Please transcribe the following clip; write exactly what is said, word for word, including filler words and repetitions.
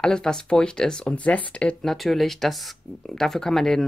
Alles, was feucht ist und Zest It natürlich, das, dafür kann man den